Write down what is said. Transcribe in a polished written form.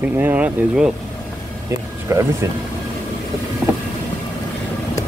Think they are, aren't they, as well? Yeah, it's got everything.